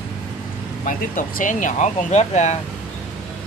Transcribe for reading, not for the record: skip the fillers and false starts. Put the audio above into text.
Bạn tiếp tục xé nhỏ con rết ra.